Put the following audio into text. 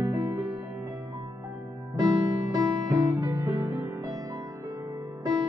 (no speech)